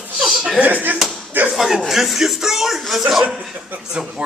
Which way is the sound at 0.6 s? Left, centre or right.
Right.